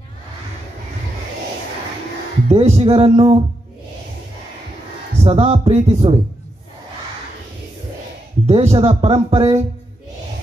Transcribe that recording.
ದೇಶಿಗರನ್ನು ಸದಾ ಪ್ರೀತಿಸುವೆ. ದೇಶದ ಪರಂಪರೆ.